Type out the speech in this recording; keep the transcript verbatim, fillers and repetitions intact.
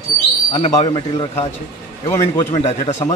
অন্যভাবে মেটেরিয়াল রাখা আছে এবং এনক্রোচমেন্ট আছে। এটা সমস্ত।